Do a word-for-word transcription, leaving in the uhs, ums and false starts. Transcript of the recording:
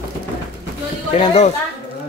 Tienen dos.